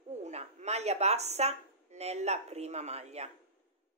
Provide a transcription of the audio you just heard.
Una maglia bassa nella prima maglia.